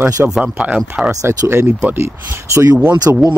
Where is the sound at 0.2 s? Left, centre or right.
Right.